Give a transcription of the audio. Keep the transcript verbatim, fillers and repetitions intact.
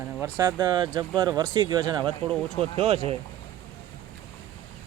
અને વરસાદ જબ્બર વરસી ગયો છે ને હવે થોડો ઓછો થયો છે.